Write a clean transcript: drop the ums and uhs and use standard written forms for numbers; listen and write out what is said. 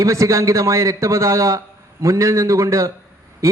ദീപശിഖാങ്കിതമായ രക്തപതാക മുന്നിൽ നിന്നുകൊണ്ട്.